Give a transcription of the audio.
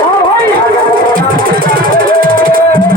ভাই।